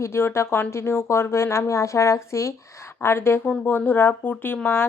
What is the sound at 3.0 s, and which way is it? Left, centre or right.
Speech, left.